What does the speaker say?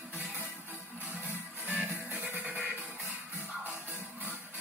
(no speech)